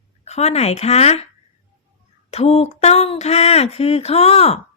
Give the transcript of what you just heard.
ข้อไหนคะ ถูกต้องค่ะ คือข้อ